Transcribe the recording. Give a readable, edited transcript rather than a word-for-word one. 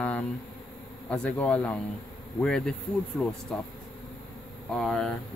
as I go along where the food flow stopped or